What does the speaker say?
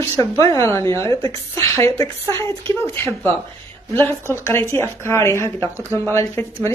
شابه يا رانيا، يعطيك الصحة يعطيك الصحة، كيما كنت حابة ولا غير تقول قريتي أفكاري هكذا. قلت لهم المرة اللي فاتت.